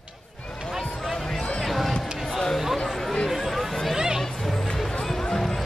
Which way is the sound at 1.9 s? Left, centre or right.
Centre.